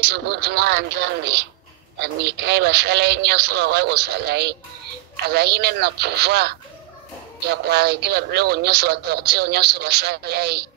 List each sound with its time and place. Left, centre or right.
0.1 s speech: right